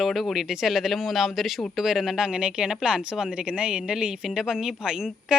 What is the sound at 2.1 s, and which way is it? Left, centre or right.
A woman's voice, right.